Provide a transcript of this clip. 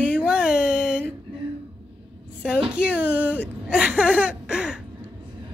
One. So cute.